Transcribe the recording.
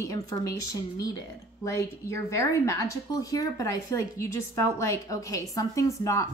Information needed. Like, you're very magical here, but I feel like you just felt like, okay, something's not